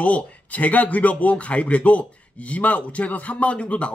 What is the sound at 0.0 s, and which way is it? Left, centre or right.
A man's voice, left.